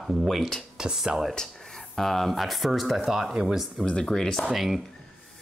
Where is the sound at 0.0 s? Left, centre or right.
Centre.